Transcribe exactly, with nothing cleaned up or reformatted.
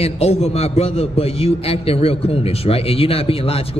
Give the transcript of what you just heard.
Over my brother, but you acting real coonish, right? And you're not being logical.